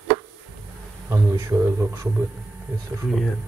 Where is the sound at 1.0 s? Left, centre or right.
Right.